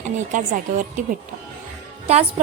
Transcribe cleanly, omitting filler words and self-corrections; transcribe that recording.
आणि एकाच जागेवरती भेटतं. त्याच.